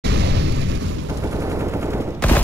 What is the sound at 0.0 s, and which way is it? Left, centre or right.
Explosion, right.